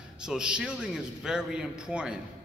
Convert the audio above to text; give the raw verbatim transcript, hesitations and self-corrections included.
So shielding is very important.